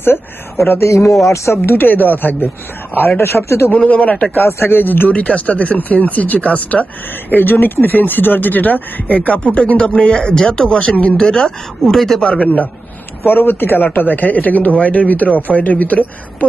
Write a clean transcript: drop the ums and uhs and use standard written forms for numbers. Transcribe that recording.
আছে, ওটাতে imo WhatsApp দুটোই দেওয়া থাকবে। আর এটা সবচেয়ে গুণগত একটা কাজ থাকে, এই যে জরি কাজটা দেখছেন, ফেন্সি যে কাজটা, এই জন্য কিন্তু ফেন্সি জর্জেট এটা। এই কাপড়টা কিন্তু আপনি যত ঘষেন কিন্তু এটা উঠাইতে পারবেন না। পরবর্তী কালারটা দেখায়, এটা কিন্তু হোয়াইটের ভিতরে, অফ হোয়াইটের ভিতরে।